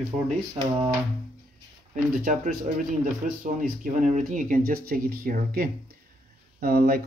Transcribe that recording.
Before this, when the chapters, everything, the first one is given everything, you can just check it here. Okay, like.